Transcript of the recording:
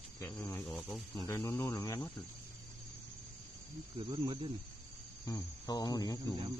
แกะใบไม้ออกเอา มันได้นุ่นๆ แล้วแม่นหมด มันเกิดวันหมดเด้อนี่ เขาเอาหนีจุ่ม